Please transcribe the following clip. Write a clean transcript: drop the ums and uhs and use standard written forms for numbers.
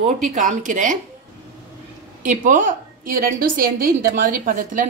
ஓட்டி காமிக்கிறேன். இப்போது இது ரெண்டும் சேர்ந்து இந்த மாதிரி பதத்தில்.